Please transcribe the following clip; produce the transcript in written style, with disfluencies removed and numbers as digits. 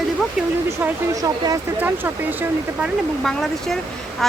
দিব। কেউ যদি সরাসরি শপে আসতে চান, শপে এসেও নিতে পারেন এবং বাংলাদেশের